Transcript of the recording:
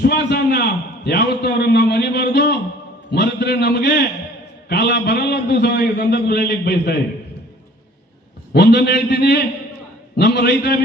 ವಿಶ್ವಾಸನ ಯಾವತ್ತೂ ಅವರನ್ನು ನಾವು ಮರಿಬಾರದು. ಮರೆತರೆ ನಮಗೆ ಕಾಲ ಬರಲ್ಲ ಅಂತ ಸಹ ಈ ಸಂದರ್ಭದಲ್ಲಿ ಹೇಳಲಿಕ್ಕೆ ಬಯಸ್ತಾ ಇದ್ದೀನಿ. ಒಂದನ್ನು ಹೇಳ್ತೀನಿ, ನಮ್ಮ ರೈತ.